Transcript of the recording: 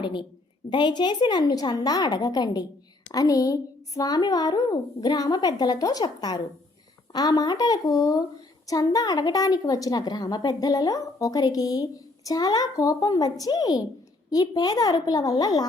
దయచేసి నన్ను చందా అడగకండి అని స్వామివారు గ్రామ పెద్దలతో చెప్తారు. ఆ మాటలకు చందా అడగటానికి వచ్చిన గ్రామ పెద్దలలో ఒకరికి చాలా కోపం వచ్చి, ఈ పేద అరుపుల వల్ల